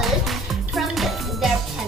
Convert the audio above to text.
From their.